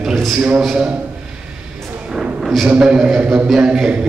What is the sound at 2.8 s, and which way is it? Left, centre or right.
A man's voice, centre.